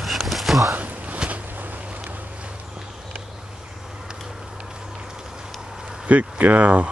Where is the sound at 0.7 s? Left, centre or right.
Right.